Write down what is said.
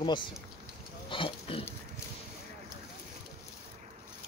Formation.